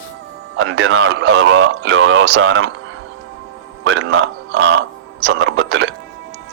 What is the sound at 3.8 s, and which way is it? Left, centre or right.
A man's voice, right.